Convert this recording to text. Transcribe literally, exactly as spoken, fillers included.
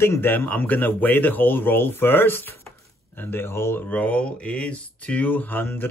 Them, I'm gonna weigh the whole roll first, and the whole roll is two hundred.